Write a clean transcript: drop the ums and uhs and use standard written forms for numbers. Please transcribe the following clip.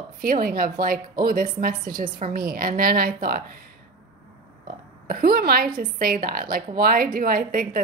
Feeling of like, oh, this message is for me. And then I thought, who am I to say that? Like, why do I think that